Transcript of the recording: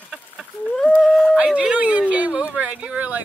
I do know you came over and you were like,